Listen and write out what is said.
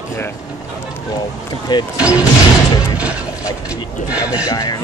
Yeah. Well, compared to like the other guy.